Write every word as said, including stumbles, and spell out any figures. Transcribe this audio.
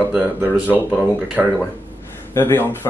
The, the result, but I won't get carried away. Maybe unfair.